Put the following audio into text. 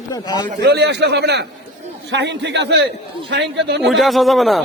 ললি আসলে হবে না। শাহিন ঠিক আছে, শাহিনকে ধন্যবাদ। উইটা আসা যাবে না।